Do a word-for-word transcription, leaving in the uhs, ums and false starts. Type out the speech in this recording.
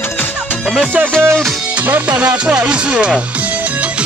我们帅哥老板啊，不好意思哦。